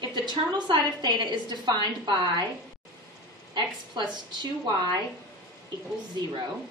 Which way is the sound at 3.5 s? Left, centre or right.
Right.